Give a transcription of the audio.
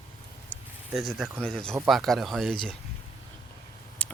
এই যে দেখুন, এই যে ঝোপা আকারে হয়, এই যে।